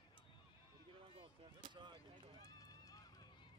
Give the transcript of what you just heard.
Way to get it on goal, sir. Good try, good try.